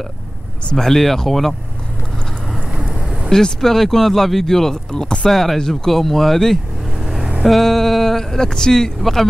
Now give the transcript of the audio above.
اسمح لي يا خونا. J'espère يكون هاد la vidéo القصير عجبكم. وهادي لا كنتي باقي.